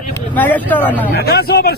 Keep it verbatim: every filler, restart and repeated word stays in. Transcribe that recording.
Megastar అన్న. Mega super.